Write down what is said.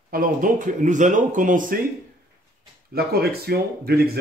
Alors donc, nous allons commencer la correction de l'exercice.